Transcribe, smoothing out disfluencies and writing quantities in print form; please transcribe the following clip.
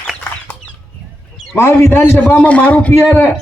વાવ વિધાનસભામાં મારું પિયર.